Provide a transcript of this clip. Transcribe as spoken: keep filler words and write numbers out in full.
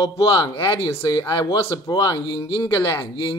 Born? Eddie say I was born in England in.